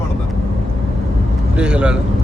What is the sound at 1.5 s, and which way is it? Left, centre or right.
Speech, centre.